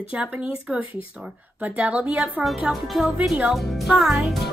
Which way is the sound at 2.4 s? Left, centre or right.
Centre.